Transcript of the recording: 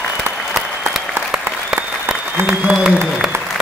Nicola.